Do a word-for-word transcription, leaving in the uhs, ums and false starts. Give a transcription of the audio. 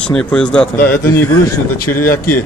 Поезда там. Да, это не игрушечные, это червяки.